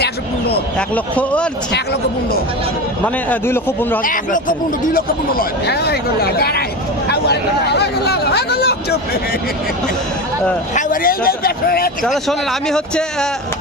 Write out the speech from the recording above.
115। 1 লক্ষ। 1 লক্ষ 15। মানে 2 লক্ষ 15 হাজার। 1 লক্ষ 15, 2 লক্ষ 15 নয়। দাঁড়ায়। দাদা শোনেন, আমি হচ্ছে।